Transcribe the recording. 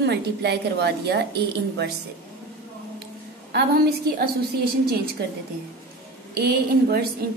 Multiply करवा दिया A inverse से। अब हम इसकी एसोसिएशन चेंज कर देते हैं, A inverse।